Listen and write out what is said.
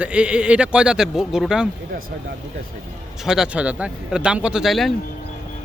এটা কয় দাঁতের গরুটা? এটা 6 দাঁত, দুটা 6 দাঁত। 6 দাঁত, 6 দাঁত না? এটার দাম কত চাইলেন?